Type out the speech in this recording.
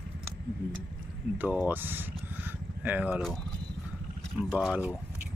10, 11, 12।